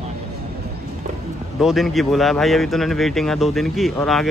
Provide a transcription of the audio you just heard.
2 दिन की बोला है भाई, अभी तो उन्होंने वेटिंग है 2 दिन की, और आगे।